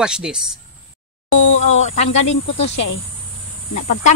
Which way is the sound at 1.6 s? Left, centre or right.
Left.